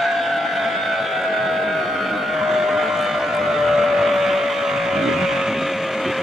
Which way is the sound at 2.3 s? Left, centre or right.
Centre.